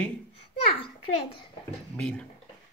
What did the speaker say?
Da, cred. Bine.